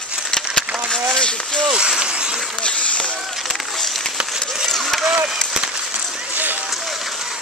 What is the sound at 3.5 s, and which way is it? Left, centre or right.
Run, centre.